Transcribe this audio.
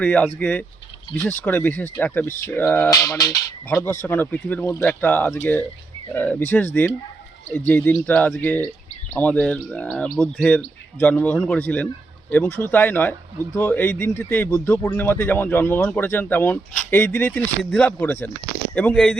আজকে বিশেষ করে বিশেষ একটা মানে ভারতবর্ষ কেন, পৃথিবীর মধ্যে একটা আজকে বিশেষ দিন, যেই দিনটা আজকে আমাদের বুদ্ধের জন্মগ্রহণ করেছিলেন। এবং শুধু তাই নয়, বুদ্ধ এই দিনটিতে, এই বুদ্ধ পূর্ণিমাতে যেমন জন্মগ্রহণ করেছেন, তেমন এই দিনেই তিনি সিদ্ধিলাভ করেছেন এবং এই।